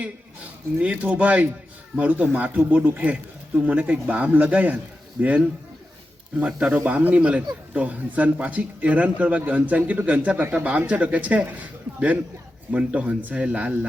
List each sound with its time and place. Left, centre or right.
0.8 s speech: right
6.3 s speech: centre